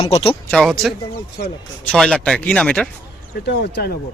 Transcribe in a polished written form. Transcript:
দাম কত চাওয়া হচ্ছে? 6 লাখ টাকা। 6 লাখ টাকা। কি নাম এটার? এটা চায়না।